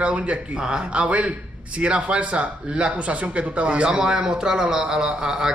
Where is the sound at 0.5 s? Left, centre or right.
Centre.